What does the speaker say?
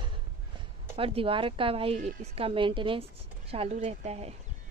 और दीवार का भाई इसका मेंटेनेंस चालू रहता है।